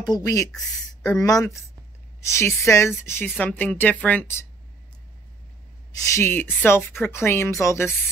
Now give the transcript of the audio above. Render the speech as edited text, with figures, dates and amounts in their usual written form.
Couple weeks or months, she says she's something different. She self-proclaims all this.